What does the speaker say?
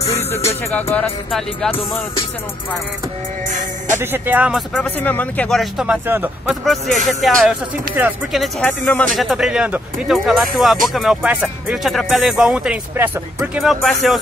Por isso que eu chego agora, cê tá ligado, mano, que cê não farma. É do GTA, mostra pra você, meu mano, que agora já tô matando. Mostra pra você, GTA, eu sou 5 estrelas, porque nesse rap, meu mano, já tô brilhando. Então cala tua boca, meu parça, eu te atropelo igual um trem expresso. Porque, meu parça, eu